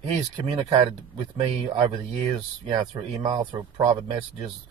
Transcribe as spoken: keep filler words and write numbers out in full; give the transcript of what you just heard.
He's communicated with me over the years, you know, through email, through private messages.